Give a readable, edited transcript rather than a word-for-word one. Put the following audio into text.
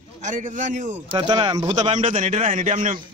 আর এটা জানিও। তাহলে ভূতা বামটা দেন, এটা রাখেন, এটা আপনি।